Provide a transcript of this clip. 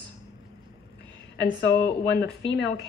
And so when the female